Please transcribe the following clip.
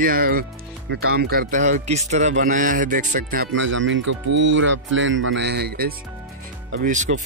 में काम करता है और किस तरह बनाया है देख सकते हैं। अपना जमीन को पूरा प्लेन बनाया है गाइस। अभी इसको।